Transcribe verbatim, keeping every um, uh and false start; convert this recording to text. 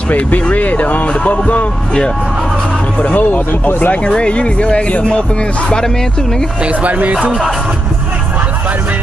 Spray Big Red, the um, the bubble gum. Yeah. And for the hoes, oh, oh, black and red, you can go ahead and yeah. do motherfucking Spider-Man too, nigga. Think Spider-Man too. The Spider-Man.